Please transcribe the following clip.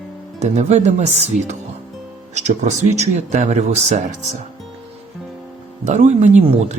Ти невидиме світло, що просвічує темряву серця. Даруй мені мудрість.